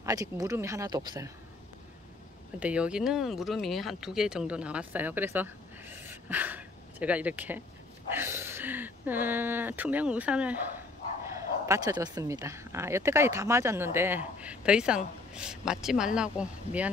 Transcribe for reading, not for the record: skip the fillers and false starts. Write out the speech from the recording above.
아직 무름이 하나도 없어요. 근데 여기는 무름이 한 2개 정도 나왔어요. 그래서 제가 이렇게 투명 우산을 받쳐줬습니다. 아, 여태까지 다 맞았는데 더 이상 맞지 말라고 미안.